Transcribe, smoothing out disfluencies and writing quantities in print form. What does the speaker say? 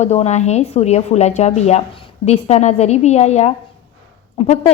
2 आहे सूर्यफुलाच्या बिया. दिसताना जरी बिया या फक्त